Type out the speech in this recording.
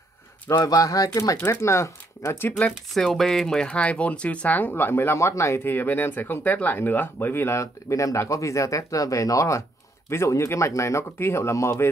Rồi và hai cái mạch led chip led COB 12V siêu sáng loại 15W này thì bên em sẽ không test lại nữa, bởi vì là bên em đã có video test về nó rồi. Ví dụ như cái mạch này nó có ký hiệu là MV.